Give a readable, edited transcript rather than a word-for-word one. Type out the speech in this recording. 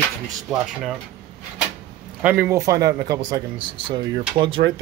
Keeps from splashing out. I mean, we'll find out in a couple seconds. So your plug's right